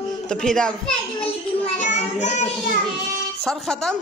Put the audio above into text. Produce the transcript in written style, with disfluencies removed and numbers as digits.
तो फिर अब सर ख़त्म।